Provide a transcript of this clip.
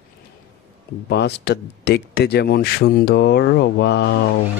বাসটা দেখতে যেমন সুন্দর, ওয়াও।